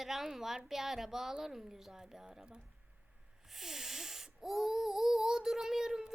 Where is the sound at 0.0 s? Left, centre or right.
Centre.